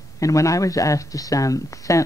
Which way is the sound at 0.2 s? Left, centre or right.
Left.